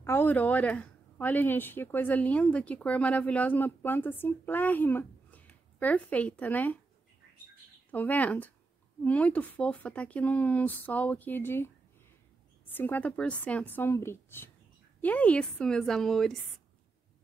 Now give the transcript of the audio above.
Aurora. Olha, gente, que coisa linda, que cor maravilhosa, uma planta simplérrima. Perfeita, né? Estão vendo? Muito fofa, tá aqui num sol aqui de 50% sombrite. E é isso, meus amores.